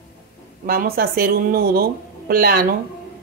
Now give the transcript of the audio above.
Vamos a hacer un nudo plano.